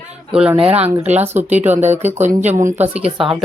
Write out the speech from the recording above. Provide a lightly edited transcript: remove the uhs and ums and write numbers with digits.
இவ்வளோ நேரம் அங்கிட்டலாம் சுற்றிட்டு வந்ததுக்கு கொஞ்சம் முன்பசிக்க சாப்பிட்டு.